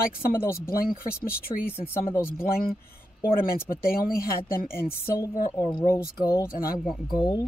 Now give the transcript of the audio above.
Like some of those bling Christmas trees and some of those bling ornaments, but they only had them in silver or rose gold, and I want gold.